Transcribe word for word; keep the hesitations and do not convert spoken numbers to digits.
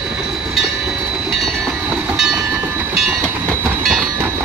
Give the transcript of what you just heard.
(no speech)